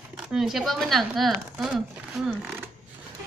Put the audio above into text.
Siapa menang? Ha.